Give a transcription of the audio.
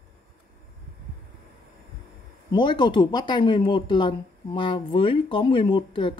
Mỗi cầu thủ bắt tay 11 lần mà với có 11.